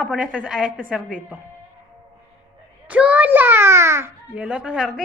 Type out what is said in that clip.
A poner a este cerdito. ¡Chola! Y el otro cerdito.